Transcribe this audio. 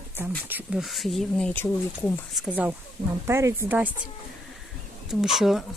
Там в неї чоловік кум сказав, нам перець дасть, тому що.